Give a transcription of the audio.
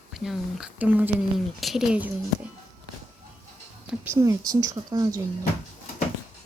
그냥 갓게모제님이 캐리해주는데 하필이면 친추가 끊어져 있네.